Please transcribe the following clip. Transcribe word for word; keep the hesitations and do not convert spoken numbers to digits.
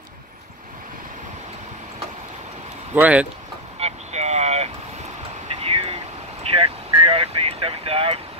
Go ahead. Uh, can you check periodically seventh Avenue?